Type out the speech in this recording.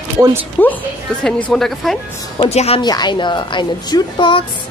Und, huch, das Handy ist runtergefallen. Und die haben hier eine Jukebox.